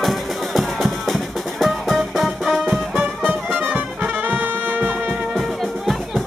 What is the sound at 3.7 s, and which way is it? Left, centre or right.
Brass instrument, right.